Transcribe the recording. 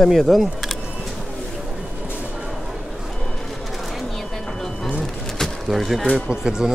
M1. M1 Tak, dziękuję, potwierdzone.